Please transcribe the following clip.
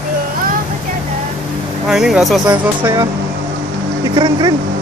Belum, masih ada. Nah, ini nggak selesai-selesai ah. Ih, keren-keren.